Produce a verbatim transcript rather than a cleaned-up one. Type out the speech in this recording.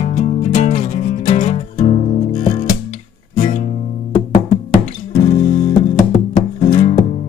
(no speech)